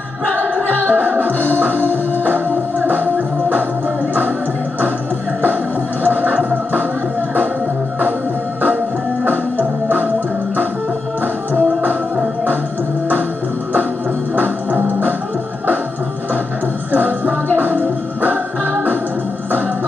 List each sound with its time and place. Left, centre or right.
1.0 s music: right
6.0 s music: right
9.6 s music: right
14.3 s music: right